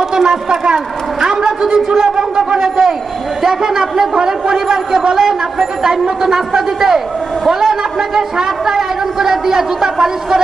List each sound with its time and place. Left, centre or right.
0.1 s a woman's voice: centre
1.2 s a sound: centre
1.9 s speech: centre